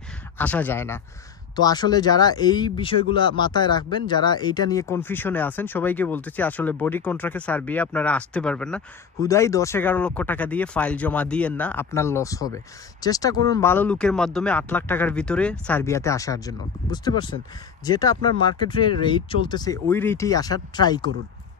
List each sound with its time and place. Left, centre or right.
0.4 s speech: centre